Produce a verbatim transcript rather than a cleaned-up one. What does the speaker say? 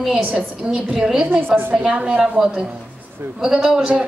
Месяц непрерывной постоянной работы. Вы готовы жертвовать?